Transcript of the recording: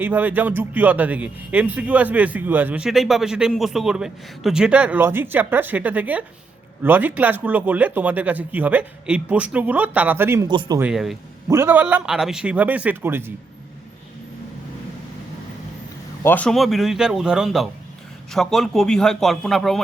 এইভাবে যেমন যুক্তি অধ্যায় থেকে এমসিকিউ আসবে, এসিকিউ আসবে, সেটাই পাবে, সেটাই মুখস্থ করবে। তো যেটা লজিক চ্যাপ্টার সেটা থেকে লজিক ক্লাসগুলো করলে তোমাদের কাছে কি হবে, এই প্রশ্নগুলো তাড়াতাড়ি মুখস্থ হয়ে যাবে। বুঝতে পারলাম? আর আমি সেইভাবেই সেট করেছি। অসম বিরোধিতার উদাহরণ দাও। সকল কবি হয় কল্পনাপ্রবণ।